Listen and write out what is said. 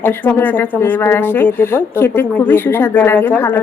সুন্দর একটা ফ্লেভার আসে, খেতে খুবই সুস্বাদু লাগে, ভালো।